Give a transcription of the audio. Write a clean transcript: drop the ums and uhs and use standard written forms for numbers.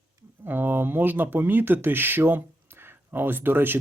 Можна помітити, що ось, до речі,